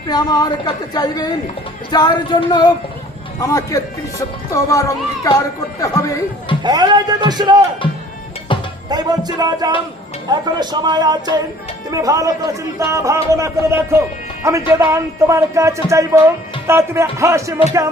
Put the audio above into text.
আপনি আমার কাছে চাইবেন, যার জন্য আমাকে ত্রিসত্যবার অঙ্গীকার করতে হবে। হ্যাঁ রাজা দশরথ, তাই বলছি রাজা, এখনো সময় আছে, তুমি ভালো করে চিন্তা ভাবনা করে দেখো। আমি যে দান তোমার কাছে চাইবো তা তুমি হাসি মুখে।